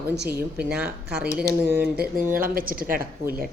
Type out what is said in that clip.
ചെയ്യും. പിന്നെ കറിയിൽ ഇങ്ങനെ നീളം വെച്ചിട്ട് കിടക്കൂല.